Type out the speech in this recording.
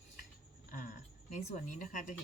ในส่วนนี้นะคะจะเห็น